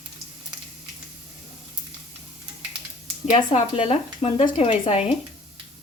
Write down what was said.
Gas हा आपल्याला मंदच ठेवायचा आहे.